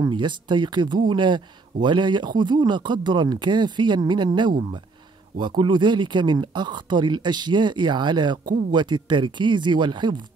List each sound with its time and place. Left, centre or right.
0.0 s speech: centre